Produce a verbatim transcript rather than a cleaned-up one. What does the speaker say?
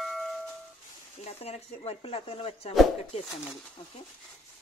ഇല്ലാത്ത ഇങ്ങനെ വലിപ്പമില്ലാത്ത ഇങ്ങനെ വെച്ചാൽ മതി, കെട്ടി വെച്ചാൽ മതി. ഓക്കെ.